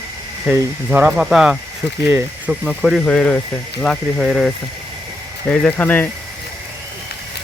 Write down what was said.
সেই ঝরা পাতা শুকিয়ে শুকনো খড়ি হয়ে রয়েছে, লাকড়ি হয়ে রয়েছে। এই যেখানে।